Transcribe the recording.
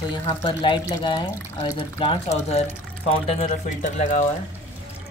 तो यहाँ पर लाइट लगा है और इधर प्लांट्स और उधर फाउंटेन और फिल्टर लगा हुआ है।